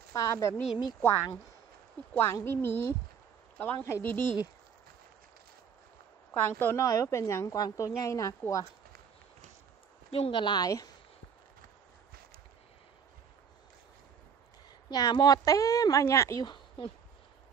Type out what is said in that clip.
ป่าแบบนี้มีกวาง มีกวาง มีหมี ระวังให้ดีๆ กวางตัวน้อยบ่เป็นหยัง กวางตัวใหญ่น่ากลัว ยุงก็หลาย หญ้ามอดเต็มอะหยะอยู่